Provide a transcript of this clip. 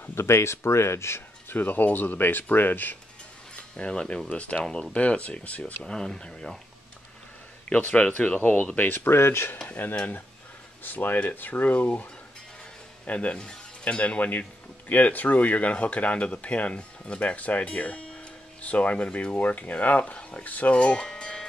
The bass bridge, through the holes of the bass bridge. And let me move this down a little bit so you can see what's going on. There we go. You'll thread it through the hole of the bass bridge and then slide it through, and then when you get it through, you're going to hook it onto the pin on the back side here. So I'm going to be working it up like so.